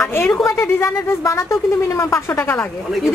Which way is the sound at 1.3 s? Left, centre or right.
Left.